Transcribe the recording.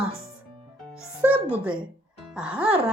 Нас все буде гаразд.